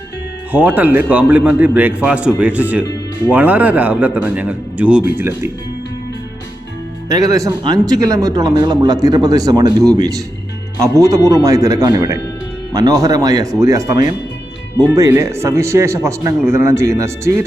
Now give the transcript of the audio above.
ഹോട്ടലിലെ complementary breakfast ഉപേക്ഷിച്ച് വളരെ രാവിലെ തന്നെ ഞങ്ങൾ ജുഹു ബീച്ചിലെത്തി. ഏകദേശം 5 കിലോമീറ്ററോളം നീളമുള്ള തീരപ്രദേശമാണ് ജുഹു ബീച്ച്. അഭൂതപൂർവമായ തിരക്കാണിവിടെ. മനോഹരമായ സൂര്യാസ്തമയം, മുംബൈയിലെ സവിശേഷ ഭക്ഷണങ്ങൾ വിതരണം ചെയ്യുന്ന സ്ട്രീറ്റ്.